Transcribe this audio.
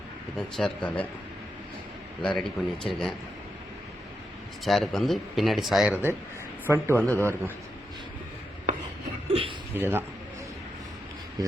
இதுதான் சேர் கால் எல்லாம் ரெடி பண்ணி வச்சுருக்கேன். சேருக்கு வந்து பின்னாடி சாயறது, ஃப்ரண்ட்டு வந்து இதோ இருக்கும். இதுதான்.